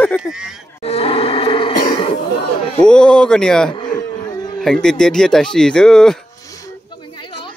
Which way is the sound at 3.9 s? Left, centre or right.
Centre.